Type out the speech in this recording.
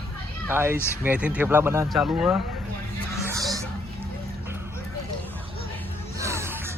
Guys, મેથી થેપલા બનાવવાનું ચાલુ હે.